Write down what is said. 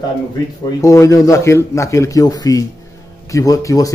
No vídeo foi? Foi naquele que eu fiz, que você.